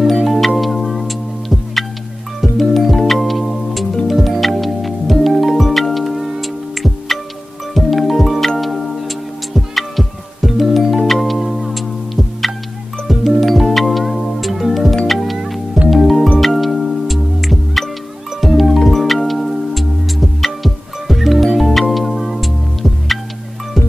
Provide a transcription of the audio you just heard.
(no speech)